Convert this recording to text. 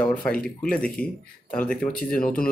আবার ফাইলটি খুলে দেখি, তাহলে দেখতে পাচ্ছি যে নতুন।